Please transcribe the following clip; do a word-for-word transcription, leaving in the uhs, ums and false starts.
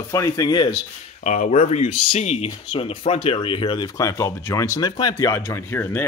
The funny thing is, uh, wherever you see, so in the front area here, they've clamped all the joints, and they've clamped the odd joint here and there.